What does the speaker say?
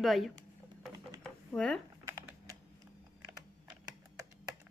Bye. Ouais.